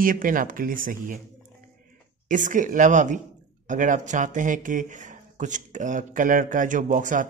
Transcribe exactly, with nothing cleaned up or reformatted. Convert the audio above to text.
ये पेन आपके लिए सही है। इसके अलावा भी अगर आप चाहते हैं कि कुछ कलर का जो बॉक्स आता